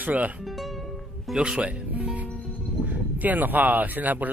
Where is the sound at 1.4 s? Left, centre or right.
Right.